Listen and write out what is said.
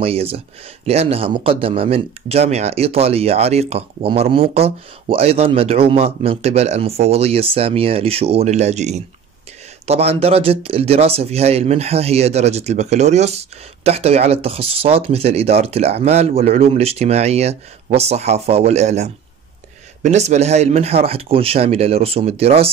مميزة لأنها مقدمة من جامعة إيطالية عريقة ومرموقة، وأيضا مدعومة من قبل المفوضية السامية لشؤون اللاجئين. طبعا درجة الدراسة في هاي المنحة هي درجة البكالوريوس، تحتوي على التخصصات مثل إدارة الأعمال والعلوم الاجتماعية والصحافة والإعلام. بالنسبة لهاي المنحة راح تكون شاملة لرسوم الدراسة.